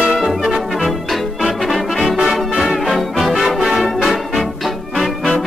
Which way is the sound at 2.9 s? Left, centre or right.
Centre.